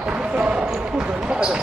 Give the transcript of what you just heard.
Kurde, nie mogę.